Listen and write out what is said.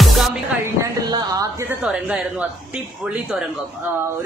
മൂകാംബിക കഴിഞ്ഞാണ്ടുള്ള ആദ്യത്തെ തുരങ്കമായിരുന്നു, അടിപൊളി തുരങ്കം. ഒരു